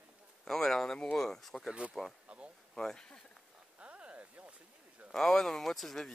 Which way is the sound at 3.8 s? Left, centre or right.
Right.